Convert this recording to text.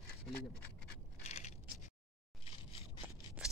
চলি যাব।